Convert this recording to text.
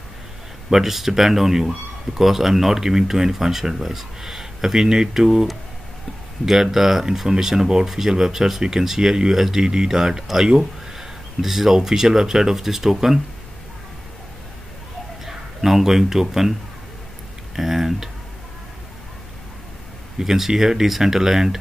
But it's depend on you, because I'm not giving to any financial advice. If you need to get the information about official websites, we can see here usdd.io. This is the official website of this token. Now I'm going to open, and you can see here decentralized.